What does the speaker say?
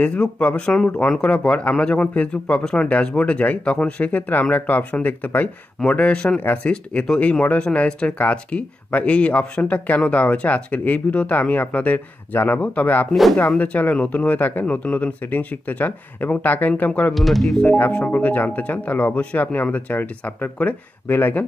Facebook professional mode on করার পর আমরা যখন ফেসবুক প্রফেশনাল ড্যাশবোর্ডে যাই, তখন সেক্ষেত্রে আমরা একটা অপশন দেখতে পাই মডারেশন অ্যাসিস্ট। তো এই মডারেশন অ্যাসিস্টের কাজ কি বা এই অপশনটা কেন দেওয়া হয়েছে, আজকের এই ভিডিওতে আমি আপনাদের জানাবো। তবে আপনি যদি আমাদের চ্যানেলে নতুন হয়ে থাকেন, নতুন নতুন সেটিং শিখতে চান এবং টাকা ইনকাম করার বিভিন্ন টিপস ও অ্যাপ সম্পর্কে জানতে চান, তাহলে অবশ্যই আপনি আমাদের চ্যানেলটি সাবস্ক্রাইব করে বেল আইকন।